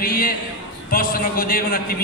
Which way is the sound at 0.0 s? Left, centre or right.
Left.